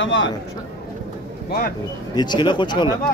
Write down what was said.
Necha kilo qo'chqorlar?